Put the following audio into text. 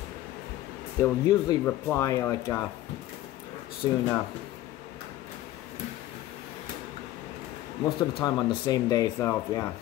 They'll usually reply like soon, most of the time on the same day itself, yeah.